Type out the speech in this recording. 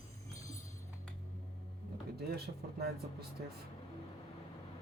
До біди, я ще Fortnite запустив.